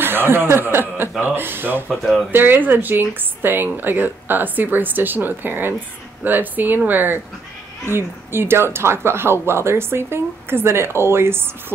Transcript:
No, no, no, no, no, no. Don't put that on the There is a jinx thing, like a superstition with parents that I've seen where you don't talk about how well they're sleeping, because then it always